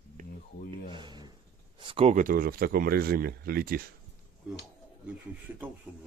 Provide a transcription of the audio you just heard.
Нихуя. Сколько ты уже в таком режиме летишь? Я что, считал, что ли?